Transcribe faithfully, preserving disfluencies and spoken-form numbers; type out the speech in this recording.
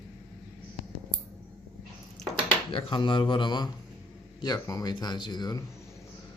Yakanlar var ama yakmamayı tercih ediyorum.